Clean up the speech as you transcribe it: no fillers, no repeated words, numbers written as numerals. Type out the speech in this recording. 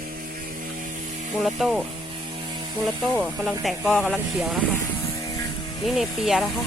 มูลโต้ มูลโต้กำลังแตกกอกำลังเขียวนะคะ นี่เนเปียนะคะ